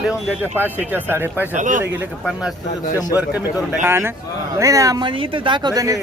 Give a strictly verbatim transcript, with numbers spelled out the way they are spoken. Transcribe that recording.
लिहून द्यायचे पाचशेच्या साडेपाचशे तिथे गेले की पन्नास शंभर कमी करून टाका. हा ना, नाही ना, मग इथं दाखवता नाही.